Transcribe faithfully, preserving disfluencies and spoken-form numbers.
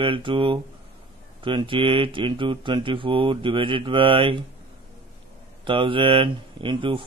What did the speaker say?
To twenty eight into twenty four divided by thousand into.